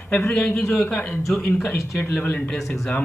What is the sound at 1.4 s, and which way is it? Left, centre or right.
Speech, left.